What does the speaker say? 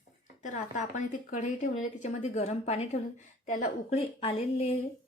तर आता आपण इथे कढई ठेवलेली आहे, त्याच्यामध्ये गरम पाणी ठेवलं, त्याला उकळी आलेली आहे.